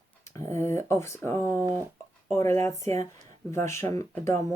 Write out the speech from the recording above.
o relacje w Waszym domu.